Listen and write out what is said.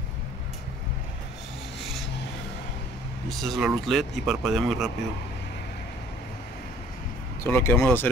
Esta es la luz LED y parpadea muy rápido. Solo lo que vamos a hacer